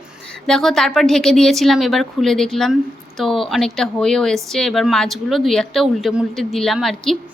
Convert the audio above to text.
দেখো তারপর ঢেকে দিয়েছিলাম, এবার খুলে দেখলাম তো অনেকটা হয়েও এসছে। এবার মাছগুলো দুই একটা উল্টে মুল্টে দিলাম আর কি।